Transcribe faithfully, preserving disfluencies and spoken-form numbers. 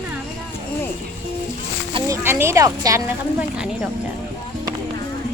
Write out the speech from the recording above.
นี่ อันนี้อันนี้ดอกจันนะคะเพื่อนๆค่ะอันนี้ดอกจัน